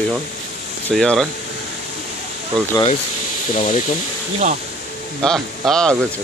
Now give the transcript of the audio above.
هون سيارة رولز رويس. السلام عليكم. 你好。 بس.